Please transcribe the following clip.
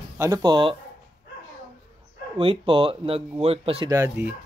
Ano po? Wait po, nag-work pa si Daddy.